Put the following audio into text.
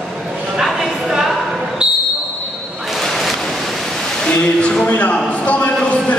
I przypominam, 100 metrów.